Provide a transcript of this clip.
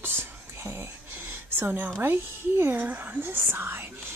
Okay, so now right here on this side,